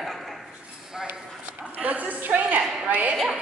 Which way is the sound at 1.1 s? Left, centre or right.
Right.